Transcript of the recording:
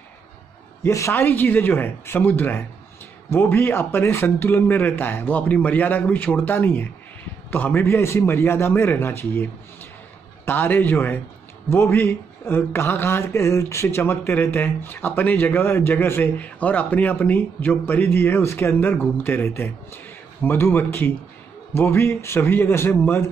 ये सारी चीज़ें जो है, समुद्र है, वो भी अपने संतुलन में रहता है, वो अपनी मर्यादा कभी छोड़ता नहीं है। तो हमें भी ऐसी मर्यादा में रहना चाहिए। तारे जो है वो भी कहाँ कहाँ से चमकते रहते हैं, अपने जगह जगह से, और अपनी अपनी जो परिधि है उसके अंदर घूमते रहते हैं। मधुमक्खी वो भी सभी जगह से मध।